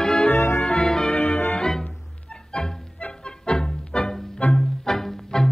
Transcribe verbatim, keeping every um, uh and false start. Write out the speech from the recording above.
(no speech)